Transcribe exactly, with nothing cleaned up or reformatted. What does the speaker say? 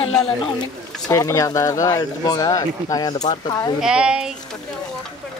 சரி, நீங்கள் அந்த இதை எடுத்து போங்க, நாங்கள் அந்த பாத்திரத்தை. ஏய்.